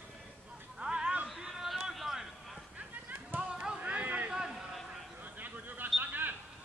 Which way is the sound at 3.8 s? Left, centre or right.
Right.